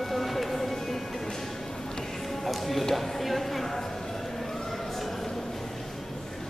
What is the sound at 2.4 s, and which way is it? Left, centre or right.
Music, centre.